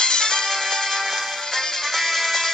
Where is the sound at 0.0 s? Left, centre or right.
Centre.